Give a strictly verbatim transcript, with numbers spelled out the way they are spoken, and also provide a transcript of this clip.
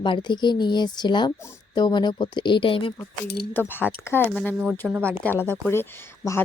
বাড়ি থেকেই নিয়ে এসেছিলাম। তো মানে এই টাইমে প্রত্যেক দিন তো ভাত খায়, মানে আমি ওর জন্য বাড়িতে আলাদা করে ভাত।